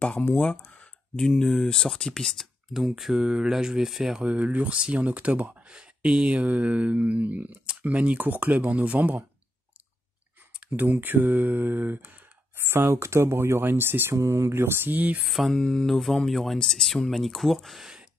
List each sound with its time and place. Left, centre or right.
0.2 s speech: left
1.2 s speech: centre
2.7 s speech: centre
3.2 s mantra: centre
4.2 s speech: right
5.7 s speech: right
8.7 s mantra: right
10.9 s mantra: right
12.5 s speech: right
14.9 s mantra: right
15.2 s speech: centre
15.5 s mantra: left
15.9 s speech: centre